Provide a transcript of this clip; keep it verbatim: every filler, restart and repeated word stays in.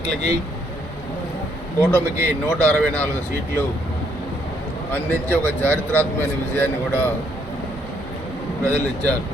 సీట్లకి కూటమికి నూట అరవై నాలుగు సీట్లు అందించి ఒక చారిత్రాత్మకమైన విజయాన్ని కూడా ప్రజలు ఇచ్చారు.